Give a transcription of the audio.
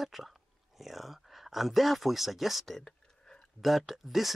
Yeah. And therefore he suggested that this